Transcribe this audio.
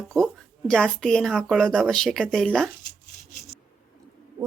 ಜಾಸ್ತಿ ಏನು ಹಾಕೊಳ್ಳೋದು ಅವಶ್ಯಕತೆ ಇಲ್ಲ.